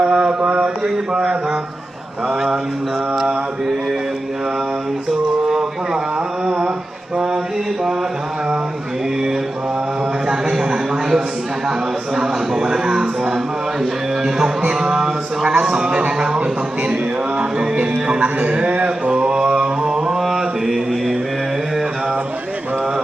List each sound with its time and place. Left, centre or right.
0.0 s mantra: right
5.5 s a sound: centre
10.2 s a sound: centre
12.1 s a man's voice: centre
14.3 s music: centre
14.8 s a sound: centre
16.9 s music: right
17.7 s music: right
18.5 s mantra: right; by 21.2 s centre